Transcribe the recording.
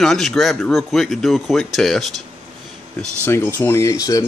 I just grabbed it real quick to do a quick test. It's a single 2870.